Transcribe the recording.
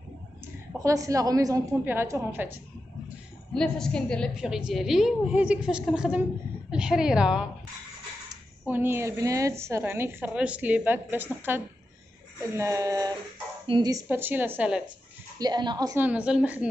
وخلاص، c'est la remise en température en fait. هنا فاش كندير la purée ديالي، وهذيك فاش كنخدم الحريره. وني البنات راني خرجت les bacs باش نقاد ن dispatcher la salade، لأن أصلا مازال ما خدمت.